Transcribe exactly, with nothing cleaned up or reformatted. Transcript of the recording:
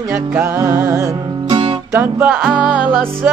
Tanpa alasan.